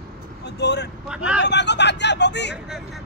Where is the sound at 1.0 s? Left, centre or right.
Centre.